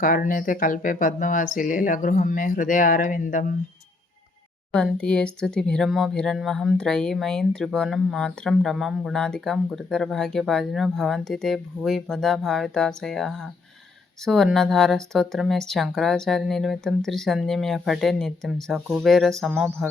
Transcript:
కారుణ్యతే కల్పే పద్మవాసి లీలాగృహం మే హృదయారవిందం. స్తువంతి యే స్తుతిభిరమోభిరన్వహం త్రయీమయీం త్రిభువనం మాతరం రమాం గుణాధికాం గురుతరభాగ్యభాజినో భవంతి తే భువి బుధా భావితాశయాః. సువర్ణధారస్తోత్రం యశ్శంకరాచార్యనిర్మితం త్రిసంధ్యం యః పఠేన్నిత్యం స కుబేరసమో భవేత్.